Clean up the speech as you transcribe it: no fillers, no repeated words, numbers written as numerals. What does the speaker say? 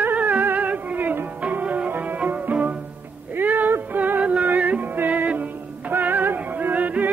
يا طلعت البدر.